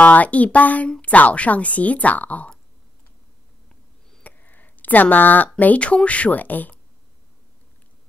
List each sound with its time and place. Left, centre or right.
0.0 s a woman's voice: centre
4.2 s speech: left